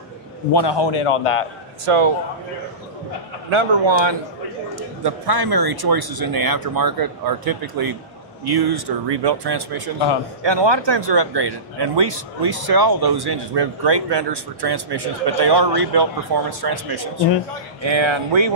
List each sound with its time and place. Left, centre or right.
0.5 s a man's voice: left
1.9 s a man's voice: right
3.4 s speech: right
5.0 s speech: right